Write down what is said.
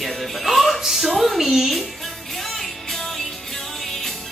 Together, but oh, Somi!